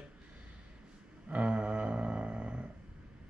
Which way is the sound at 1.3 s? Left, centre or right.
Right.